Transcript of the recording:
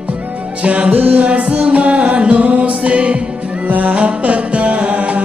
चांद आसमानों से लापता।